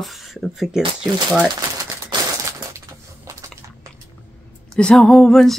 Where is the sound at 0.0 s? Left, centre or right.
Centre.